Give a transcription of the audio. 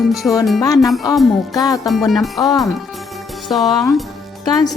มชน บ้านน้ำอ้อมหมู่ 9 ตำบลน้ำอ้อม 2. การ